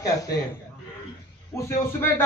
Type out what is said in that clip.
कहते हैं, उसे उसमें।